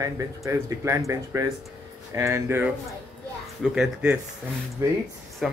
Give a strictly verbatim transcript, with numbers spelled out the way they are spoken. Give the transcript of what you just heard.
Bench press, decline bench press, and uh, look at this, some weights, some.